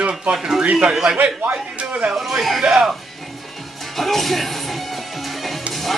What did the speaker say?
Doing fucking retard. You're like, wait, why is he doing that? What do I do now?